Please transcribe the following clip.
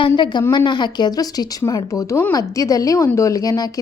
ಅಂದರೆ ಗಮ್ಮನ್ನು ಹಾಕಿ ಆದರೂ ಸ್ಟಿಚ್ ಮಾಡ್ಬೋದು. ಮಧ್ಯದಲ್ಲಿ ಒಂದು ಹೊಲಿಗೆನ ಹಾಕಿ.